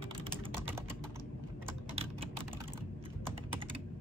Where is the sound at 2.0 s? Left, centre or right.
Centre.